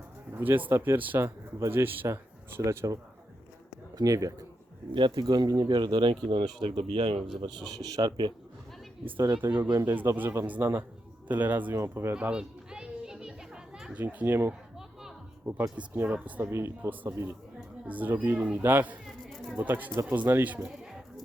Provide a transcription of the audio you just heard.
21:20 przyleciał pniewiak. Ja tych gołębi nie biorę do ręki, no one się tak dobijają, zobaczcie, się szarpie. Historia tego gołębia jest dobrze Wam znana, tyle razy ją opowiadałem. Dzięki niemu chłopaki z Pniewa postawili, zrobili mi dach, bo tak się zapoznaliśmy.